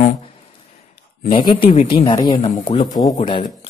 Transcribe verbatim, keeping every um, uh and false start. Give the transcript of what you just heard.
Negativity நிறைய நமக்குள்ளே போகக்கூடாது.